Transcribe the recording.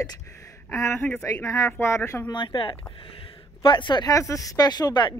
And I think it's 8.5 wide or something like that. But so it has this special back